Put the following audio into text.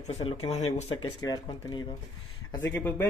Pues a lo que más me gusta, que es crear contenido. Así que pues bueno.